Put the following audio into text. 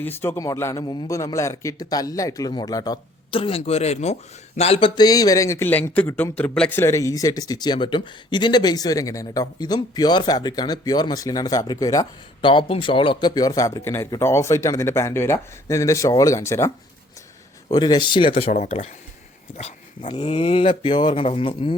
Restock മോഡലാണ്. മുമ്പ് നമ്മൾ ഇറക്കിയിട്ട് തല്ലായിട്ടുള്ളൊരു മോഡലാട്ടോ. അത്രയും എൻക്വയറി ആയിരുന്നു. 47 വരെ നിങ്ങൾക്ക് ലെങ്ത് കിട്ടും. XXL വരെ ഈസി ആയിട്ട് സ്റ്റിച്ച് ചെയ്യാൻ പറ്റും. ഇതിന്റെ ബേസ് വരെ എങ്ങനെയാണ് കേട്ടോ. ഇതും പ്യുവർ ഫാബ്രിക് ആണ്. പ്യുവർ മസ്ലിനാണ് ഫാബ്രിക് വരിക. ടോപ്പും ഷോളും ഒക്കെ പ്യുവർ ഫാബ്രിക് തന്നെ ആയിരിക്കും കേട്ടോ. ഓഫ് വൈറ്റ് ആണ് ഇതിന്റെ പാൻറ് വരിക. ഞാൻ ഇതിന്റെ ഷോൾ കാണിച്ചു തരാം. ഒരു രക്ഷയില്ലാത്ത ഷോൾ മക്കളെ. ഇതാ, നല്ല പ്യുവർ കണ്ടോ. ഒന്ന്.